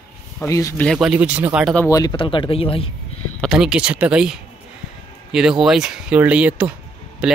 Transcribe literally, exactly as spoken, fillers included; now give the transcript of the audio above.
अभी उस ब्लैक वाली को जिसने काटा था वो वाली पतंग कट गई है भाई, पता नहीं किस छत पे गई। ये देखो गाइस ये उड़ रही है एक तो। ब्लैक।